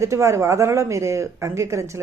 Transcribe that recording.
ఎదుటివారి వాదనలో మీరు అంగీకరించలేరు.